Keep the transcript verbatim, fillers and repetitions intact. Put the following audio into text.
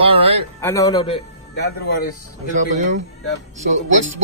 All right. I know, no, the, the other one is What's helping you? The, So what's